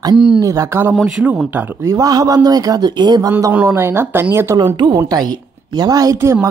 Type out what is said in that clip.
అన్ని రకాల మనుషులు ఉంటారు. వివాహ బంధమే కాదు, ఏ బంధంలోనైనా తన్యతలు అంటూ ఉంటాయి. ఎలా అయితే